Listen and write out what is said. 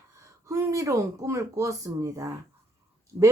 흥미로운 꿈을 꾸었습니다.